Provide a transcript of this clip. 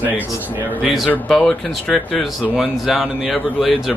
Snakes. These are boa constrictors. The ones down in the Everglades are